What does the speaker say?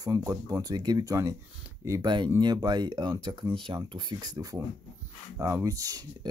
Phone got burnt, so he gave it to a nearby technician to fix the phone, which